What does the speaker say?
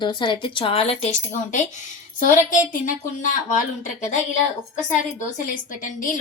దోశలు అయితే చాలా టేస్ట్గా ఉంటాయి. సొరకాయ తినకున్న వాళ్ళు ఉంటారు కదా, ఇలా ఒక్కసారి దోశలు వేసి పెట్టండి.